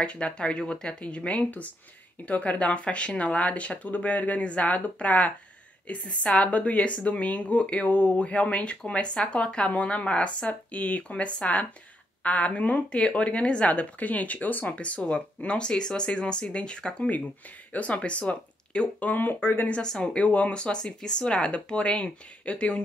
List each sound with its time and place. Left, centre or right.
0.0 s speech: left
19.0 s speech: left
19.7 s speech: centre
20.2 s speech: left